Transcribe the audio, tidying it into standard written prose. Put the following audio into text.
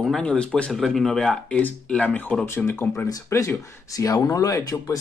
Un año después, el Redmi 9A es la mejor opción de compra en ese precio. Si aún no lo ha hecho, pues